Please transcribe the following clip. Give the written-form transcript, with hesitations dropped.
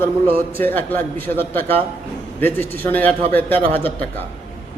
মূল্য হচ্ছে 1,20,000 টাকা। রেজিস্ট্রেশনে অ্যাড হবে 13,000 টাকা।